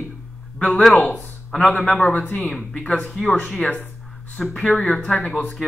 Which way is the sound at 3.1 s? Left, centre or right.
Centre.